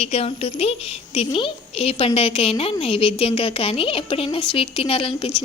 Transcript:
ఉంటుంది. దీన్ని ఏ పండగకైనా నైవేద్యంగా కానీ ఎప్పుడైనా స్వీట్ తినాలనిపించిన.